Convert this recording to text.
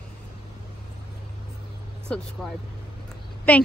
Subscribe. Thank.